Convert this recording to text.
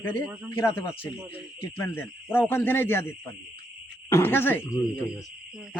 ফেরাতে পারছি, ট্রিটমেন্ট দেন, ওরা ওখান থেকেই দেওয়া দিতে পারবে, ঠিক আছে? ঠিক আছে।